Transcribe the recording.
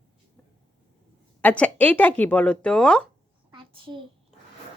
আচ্ছা, এইটা কি বলো তো? পাখি।